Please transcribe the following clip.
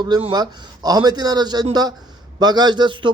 Problemi var. Ahmet'in aracında bagajda stop.